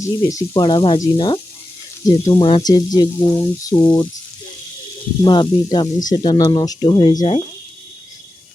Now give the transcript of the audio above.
বেশি কড়া ভাজি না, যেহেতু মাছের যে গুণ, সোদ বা ভিটামিন সেটা না নষ্ট হয়ে যায়।